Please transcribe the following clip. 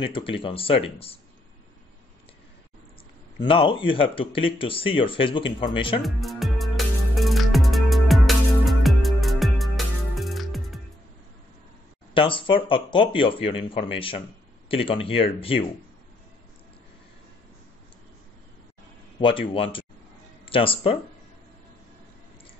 Need to click on settings. Now you have to click to see your Facebook information. Transfer a copy of your information. Click on here, view. What you want to transfer.